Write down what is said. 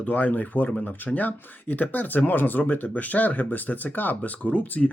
Дуальної форми навчання. І тепер це можна зробити без черги, без ТЦК, без корупції.